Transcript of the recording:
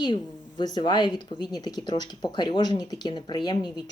Визиває відповідні такі трошки покарьожені, такі неприємні відчуття.